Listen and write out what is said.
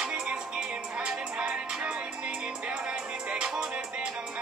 Niggas getting hot and hot and a nigga down. I hit that corner, then I'm